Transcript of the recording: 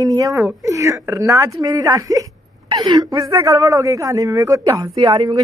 नहीं है वो, नाच मेरी रानी। मुझसे गड़बड़ हो गई खाने में, मेरे को इतनी हंसी आ रही, मेरे को।